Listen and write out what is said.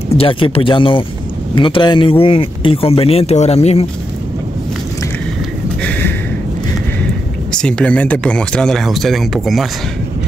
Ya aquí pues ya no trae ningún inconveniente ahora mismo. Simplemente pues mostrándoles a ustedes un poco más.